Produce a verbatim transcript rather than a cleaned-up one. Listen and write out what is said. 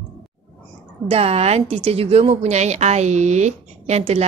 Dan teacher juga mempunyai air yang telah